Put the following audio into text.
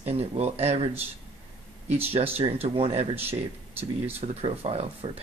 And it will average each gesture into one average shape to be used for the profile for